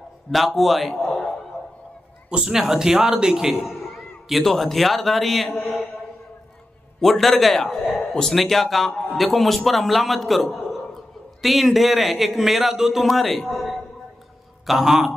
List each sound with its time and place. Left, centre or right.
0.3 s a man's voice: centre
2.2 s speech: centre
2.5 s speech: centre
3.6 s a man's voice: centre
7.0 s a man's voice: centre